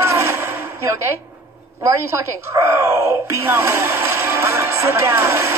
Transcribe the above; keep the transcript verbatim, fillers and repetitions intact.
You okay? Why are you talking? Oh. Be humble. Sit down.